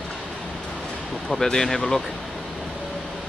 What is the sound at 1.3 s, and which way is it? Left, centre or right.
Speech, centre.